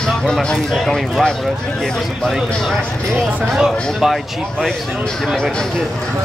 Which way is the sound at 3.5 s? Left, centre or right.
Centre.